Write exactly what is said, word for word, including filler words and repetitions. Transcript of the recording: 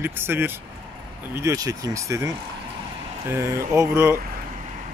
Kısa bir video çekeyim istedim. Ee, Ovro.